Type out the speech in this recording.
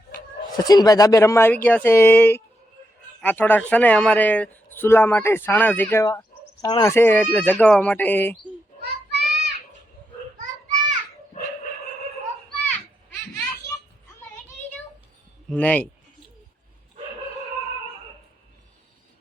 સચિનભાઈ ધાબે રમવા આવી ગયા છે. આ થોડાક છે ને અમારે ચૂલા માટે સાણા જગાવવા, સાણા છે એટલે જગાવવા માટે. નહીં.